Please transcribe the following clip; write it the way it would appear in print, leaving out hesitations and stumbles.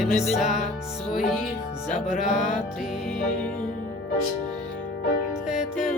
Небеса своїх забрати.